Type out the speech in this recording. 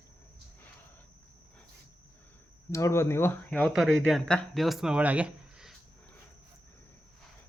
ನೋಡ್ಬೋದು ನೀವು ಯಾವ ಥರ ಇದೆ ಅಂತ ದೇವಸ್ಥಾನ ಒಳಗೆ.